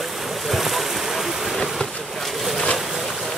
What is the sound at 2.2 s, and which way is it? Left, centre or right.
Speech, centre.